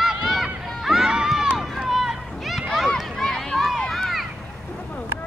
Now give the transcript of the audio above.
Come on, girl.